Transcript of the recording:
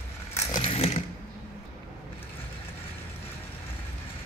(no speech)